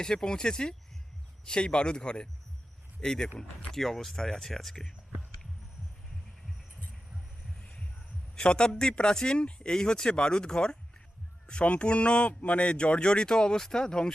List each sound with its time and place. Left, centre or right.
0.0 s a man's voice: centre
7.6 s heart sounds: left
8.4 s a man's voice: left